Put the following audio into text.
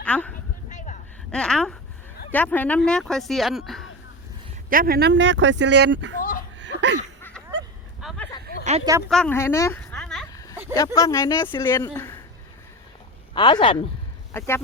เอา เออ เอา จับให้นำแน่ ข่อยสิอัน จับให้นำแน่ ข่อยสิเล่น เอาจับกล้องให้แน่ จับกล้องให้แน่ สิเล่น เอาซั่น เอาจับ